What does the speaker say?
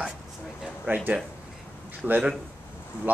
So right there. Right there. Let it.